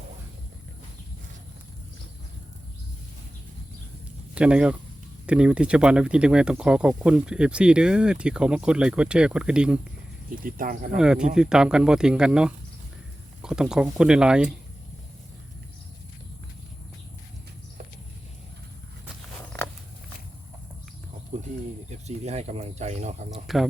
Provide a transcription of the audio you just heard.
จังไดก็ที่นี่วิธีชาวบ้านและวิธีเลี้ยงแม่ต้องขอขอบคุณ FC เด้อที่เขามากดไลค์กดแชร์กดกระดิ่ง ที่ติดตามกัน เออที่ติดตามกันบ่ทิ้งกันเนาะก็ต้องขอขอบคุณหลาย ขอบคุณที่ FC ที่ให้กำลังใจเนาะครับเนาะ ๆครับ